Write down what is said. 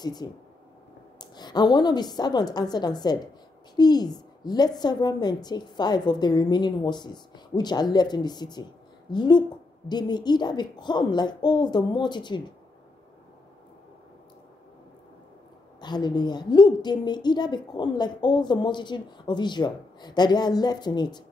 City. And one of his servants answered and said, "Please let several men take 5 of the remaining horses which are left in the city. Look, they may either become like all the multitude." Hallelujah. Look, they may either become like all the multitude of Israel that they are left in it,